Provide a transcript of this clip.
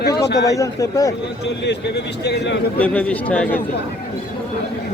কত ভাইজান পেঁপে? 40, পেঁপে 20 টাকা। পেঁপে 20 টাকা কেজি।